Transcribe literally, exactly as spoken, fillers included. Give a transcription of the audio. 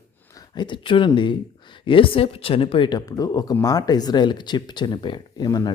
అయితే చూడండి, యోసేపు చనిపోయేటప్పుడు ఒక మాట ఇజ్రాయెల్కి చెప్పి చనిపోయాడు. ఏమన్నాడు?